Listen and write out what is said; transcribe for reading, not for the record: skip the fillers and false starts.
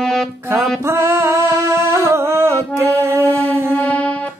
खफा होके।